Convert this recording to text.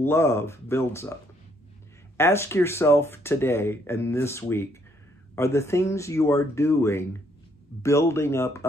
Love builds up. Ask yourself today and this week, are the things you are doing building up